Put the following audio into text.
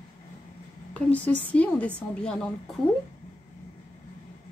Comme ceci, on descend bien dans le cou.